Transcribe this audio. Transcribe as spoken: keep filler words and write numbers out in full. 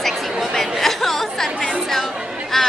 Sexy woman all of a sudden, and so. Um,